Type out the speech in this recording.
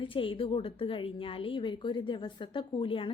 ചെയ്ത് കൊടുത്തു കഴിഞ്ഞാൽ ഇവർക്കൊരു ദിവസത്തെ കൂലിയാണ്.